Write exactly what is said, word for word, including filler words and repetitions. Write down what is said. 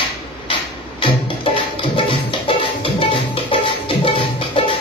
(no speech)